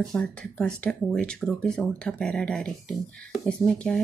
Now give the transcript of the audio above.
First है OH group is ortho para directing. इसमें क्या है?